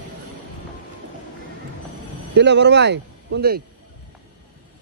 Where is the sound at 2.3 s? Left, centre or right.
Right.